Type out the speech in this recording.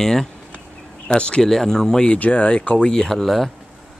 اسقي لأنه المي جاي قوية هلا.